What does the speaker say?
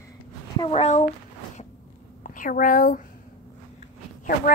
Hero. Hero. Hero.